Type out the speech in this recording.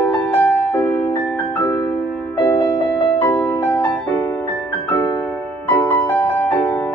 (no speech)